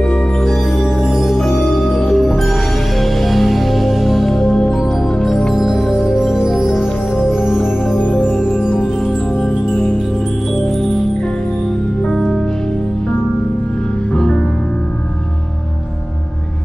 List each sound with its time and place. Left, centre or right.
0.4 s music: centre
0.8 s music: centre
1.4 s music: centre
5.5 s music: centre
8.0 s music: left
8.3 s music: centre
14.1 s music: centre